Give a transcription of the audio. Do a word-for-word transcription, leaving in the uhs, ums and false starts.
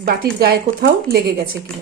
বাটির গায়ে কোথাও লেগে গেছে কিনা।